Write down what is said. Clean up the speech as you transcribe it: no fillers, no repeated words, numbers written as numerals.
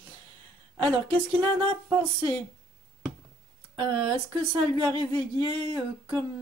Alors, qu'est-ce qu'il en a pensé? Est-ce que ça lui a réveillé comme